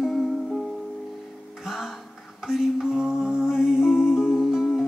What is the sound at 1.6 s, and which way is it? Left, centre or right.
Music, centre.